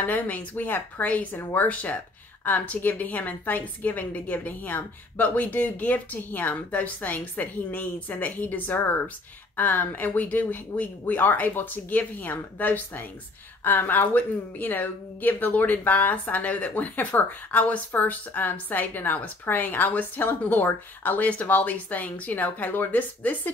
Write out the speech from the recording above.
No means. We have praise and worship to give to him and thanksgiving to give to him. But we do give to him those things that he needs and that he deserves. And we are able to give him those things. I wouldn't, give the Lord advice. I know that whenever I was first saved and I was praying, I was telling the Lord a list of all these things, okay, Lord, this